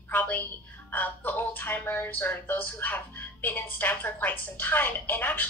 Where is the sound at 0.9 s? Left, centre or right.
Left.